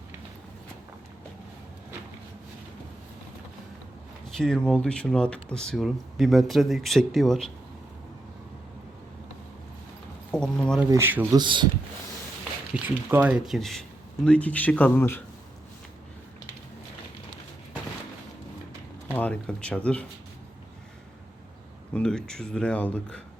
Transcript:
2.20 olduğu için rahatlıkla sığıyorum. 1 metre de yüksekliği var. 10 numara 5 yıldız. İçi gayet geniş. Bunda iki kişi kalınır. Harika bir çadır. Bunu da 300 liraya aldık.